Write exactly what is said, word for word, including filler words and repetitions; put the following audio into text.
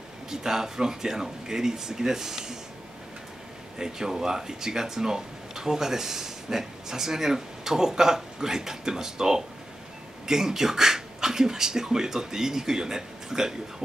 ギターフロンティアのゲイリー鈴木です。えー、今日はいちがつのとおかですね。さすがにあのとおかぐらい経ってますと、原曲明けましておめでとうって言いにくいよね。なんか。